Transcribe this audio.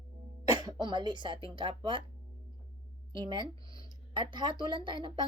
O mali sa ating kapwa. Amen? At hatulan tayo ng Panginoon.